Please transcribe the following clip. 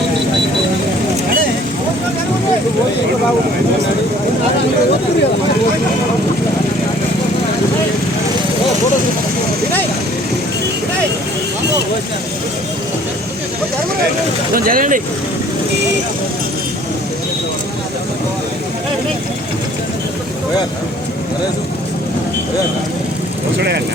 కొంచెం జరగండి.